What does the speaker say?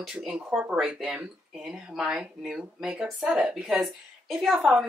To incorporate them in my new makeup setup, because if y'all follow me